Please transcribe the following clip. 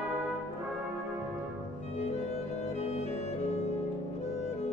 (no speech)